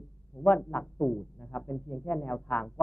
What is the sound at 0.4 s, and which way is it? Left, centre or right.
Speech, left.